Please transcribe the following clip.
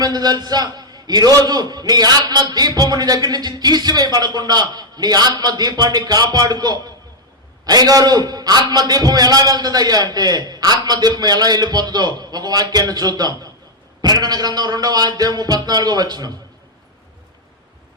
తెలుసా? ఈరోజు నీ ఆత్మ దీపము నీ దగ్గర నుంచి తీసివేయబడకుండా నీ ఆత్మ దీపాన్ని కాపాడుకో. అయ్యగారు, ఆత్మ దీపం ఎలా వెళ్తుంది అయ్యా అంటే, ఆత్మ దీపం ఎలా వెళ్ళిపోతుందో ఒక వాక్యాన్ని చూద్దాం. ప్రకటన గ్రంథం 2వ అధ్యాయము 14వ వచనం.